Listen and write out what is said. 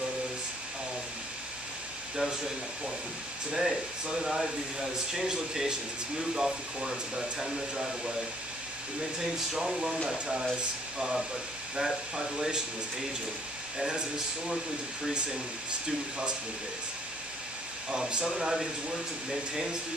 Photos demonstrating that point. Today, Southern Ivy has changed locations. It's moved off the corner. It's about a 10-minute drive away. It maintains strong alumni ties, but that population is aging and has a historically decreasing student customer base. Southern Ivy has worked to maintain the student